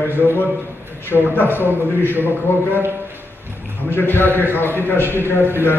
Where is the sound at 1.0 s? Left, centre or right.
Left.